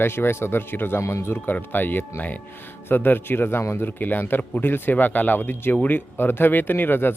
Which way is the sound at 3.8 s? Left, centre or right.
Left.